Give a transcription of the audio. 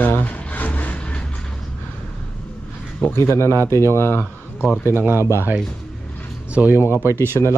Kita na natin yung korte ng bahay. So yung mga partition na lang.